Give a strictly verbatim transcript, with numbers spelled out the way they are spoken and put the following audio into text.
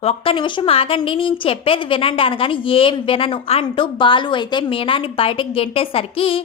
ఒక్క నిమిషం ఆగండి, నేను చెప్పేది వినండి అనగాని ఏం వినను అంటూ బాలు అయితే మీనాని బయటకు గెంటేసరికి.